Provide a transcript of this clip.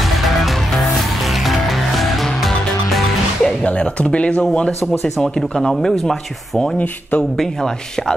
E aí galera, tudo beleza? O Anderson Conceição aqui do canal Meu Smartphone. Estou bem relaxado.